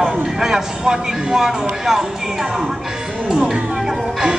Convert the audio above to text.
咱也是赶紧赶路要紧。